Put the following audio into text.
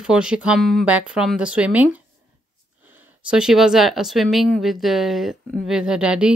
Before she come back from the swimming. So she was swimming with her daddy.